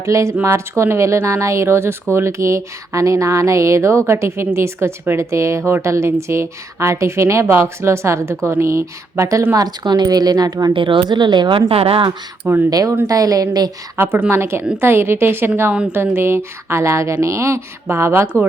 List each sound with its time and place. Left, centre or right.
0.0 s speech: right
9.6 s speech: right
11.1 s speech: right
12.7 s a woman's voice: right
13.9 s speech: right